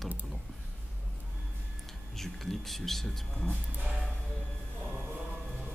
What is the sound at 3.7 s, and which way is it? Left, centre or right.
Music, right.